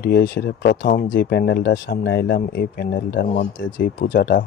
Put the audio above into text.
এসে প্রথম যে প্যান্ডেলটার সামনে আইলাম, এই প্যান্ডেলটার মধ্যে যে পূজাটা।